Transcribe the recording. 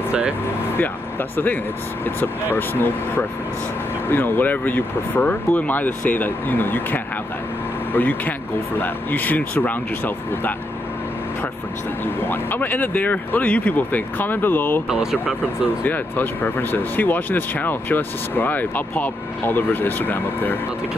Say. Yeah, that's the thing. It's a personal preference. You know, whatever you prefer, who am I to say that, you know, you can't have that or you can't go for that? You shouldn't surround yourself with that preference that you want. I'm gonna end it there. What do you people think? Comment below. Tell us your preferences. Yeah, tell us your preferences. Keep watching this channel. Share, like, subscribe. I'll pop Oliver's Instagram up there. Not to